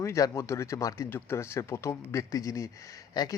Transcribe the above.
যার মধ্যে রয়েছে মার্কিন যুক্তরাষ্ট্রের প্রথম ব্যক্তি যিনি একই।